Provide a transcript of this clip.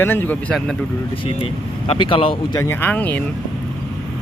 Juga bisa neduh dulu di sini. Tapi kalau hujannya angin,